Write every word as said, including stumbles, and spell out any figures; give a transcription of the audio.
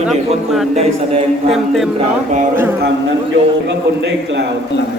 เดชพระคุณได้แสดงธรรม เต็มๆเนาะ กล่าวปรารภธรรมนั้นโยพระคุณได้กล่าวหลาย